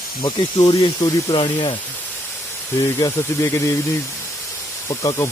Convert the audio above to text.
बाकी स्टोरी है, स्टोरी पुरानी है, ठीक है, सच भी है कि नहीं, भी नहीं पक्का।